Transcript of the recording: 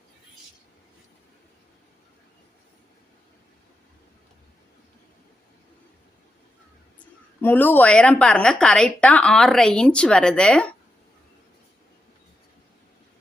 முழு உயரம் பாருங்க, கரெக்டாக 6.5 இன்ச் வருது.